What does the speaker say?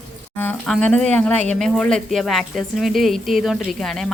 അങ്ങനെ ഞങ്ങൾ IMA ഹാളിലെത്തി. അപ്പോൾ ആക്ടേഴ്സിന് വേണ്ടി വെയിറ്റ് ചെയ്തുകൊണ്ടിരിക്കുകയാണ്.